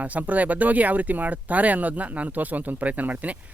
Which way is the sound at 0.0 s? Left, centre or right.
Right.